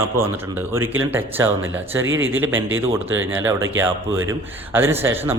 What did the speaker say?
Gap വന്നിട്ടുണ്ട്, ഒരിക്കലും touch ആവുന്നില്ല. ചെറിയ രീതിയിൽ ബെൻഡ് ചെയ്ത് കൊടുത്തു കഴിഞ്ഞാൽ അവിടെ ഗ്യാപ്പ് വരും. അതിനുശേഷം.